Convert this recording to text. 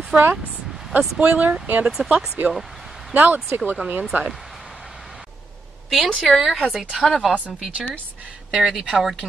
Racks, a spoiler, and it's a flex fuel. Now let's take a look on the inside. The interior has a ton of awesome features. There are the powered